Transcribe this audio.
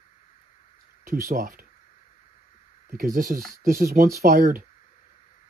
Too soft. Because this is once fired.